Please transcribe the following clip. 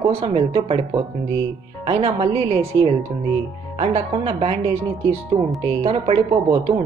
కోసం వెళ్తూ పడిపోతుంది. అయినా మళ్ళీ లేచి వెళ్తుంది. అండ్ అక్కడున్న బ్యాండేజ్ ని తీస్తూ ఉంటే తను పడిపోబోతూ.